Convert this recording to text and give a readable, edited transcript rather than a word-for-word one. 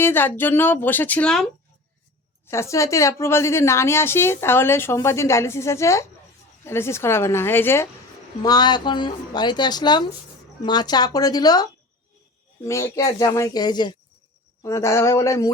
তার জন্য বসেছিলাম। স্বাস্থ্যসাথীর অ্যাপ্রুভাল যদি না নিয়ে আসি তাহলে সোমবার দিন ডায়ালিসিস আছে, ডায়ালিসিস করাবে না। এই যে মা এখন বাড়িতে আসলাম, মা চা করে দিল মেয়েকে আর জামাইকে। এই যে ওনার দাদাভাই বলে।